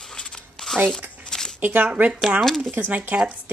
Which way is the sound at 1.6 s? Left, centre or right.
Right.